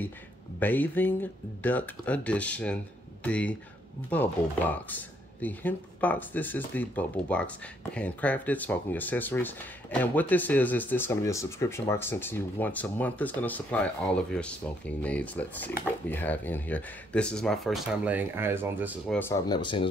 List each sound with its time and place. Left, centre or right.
0.6 s speech: centre
19.1 s speech: centre